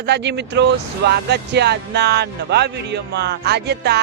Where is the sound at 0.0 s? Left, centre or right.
Right.